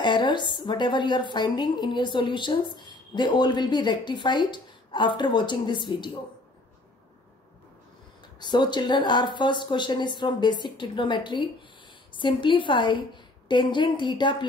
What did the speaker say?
Errors, whatever you are finding in your solutions, they all will be rectified after watching this video. So children, our first question is from basic trigonometry. Simplify tangent theta.